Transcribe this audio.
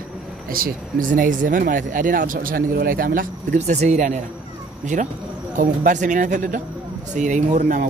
እሺ፣ ምስዚ ናይ ዘመን ማለት እዩ። ኣዴና ቅድስት ቅዱሳን ድንግል ወላዲተ ኣምላኽ ብግብፂ ተሰዲዳ ነይራ። ምሽ ዶ? ከምኡ ክበሃል ሰሚዕና ንፈልጥ ዶ? ሰዲዳ ይምህሩና።